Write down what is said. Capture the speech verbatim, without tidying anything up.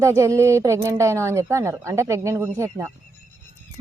జల్దీ ప్రెగ్నెంట్ అయినా అని చెప్పి అన్నారు. అంటే ప్రెగ్నెంట్ గురించి చెప్పిన.